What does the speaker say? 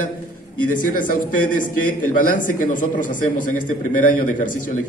Y decirles a ustedes que el balance que nosotros hacemos en este primer año de ejercicio legislativo.